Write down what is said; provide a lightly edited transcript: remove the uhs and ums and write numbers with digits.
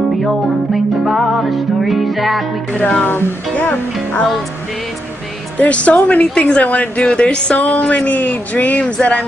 Be old and think of all the stories that we could have. Yeah, there's so many things I want to do. There's so many dreams that I'm